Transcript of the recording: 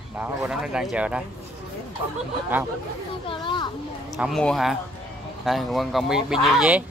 Đó, cô đó nó đang chờ đây. Không. Không mua hả? Đây, Quân còn bao nhiêu vé?